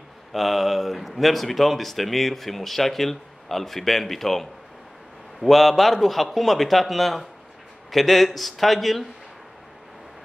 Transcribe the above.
نفس بتاعهم بيستمر في مشاكل في بين بتاعهم. وبرضه حكومة بتاعتنا كده استعجل.